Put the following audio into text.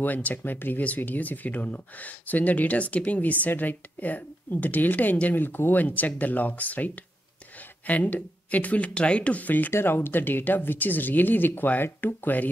Go and check my previous videos if you don't know. So in the data skipping, we said, right, the DeltaEngine will go and check the logs, right? And it will try to filter out the data which is really required to query